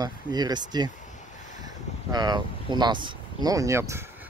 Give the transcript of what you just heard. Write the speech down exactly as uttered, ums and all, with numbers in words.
И расти э, у нас. Но нет.